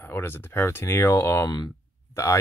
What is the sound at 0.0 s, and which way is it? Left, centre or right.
Speech, left.